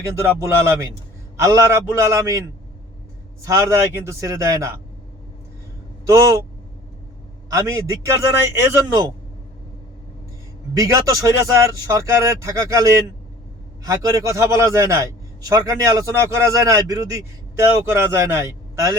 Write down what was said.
কিন্তু রাব্বুল আলামিন, আল্লাহ রাব্বুল আলামিন ছাড় দেয় কিন্তু ছেড়ে দেয় না। তো আমি ধিক্কার জানাই এজন্য, বিগত স্বৈরাচার সরকারের থাকাকালীন হাইকোর্টে কথা বলা যায় নাই, সরকার নিয়ে আলোচনা করা যায় নাই, বিরোধিতাও করা যায় নাই। তাহলে।